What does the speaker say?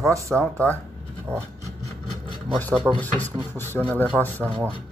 Elevação, tá? Ó. Vou mostrar para vocês como funciona a elevação, ó.